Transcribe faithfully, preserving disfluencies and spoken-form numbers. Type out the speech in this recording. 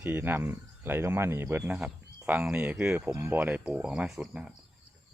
ที่น้ำไหลลงมาหนีเบิดนะครับ ฟังนี่คือผมบ่ได้ปลูกออกมาสุดนะครับ